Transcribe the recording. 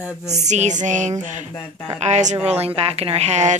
Seizing. Her eyes are rolling back in her head.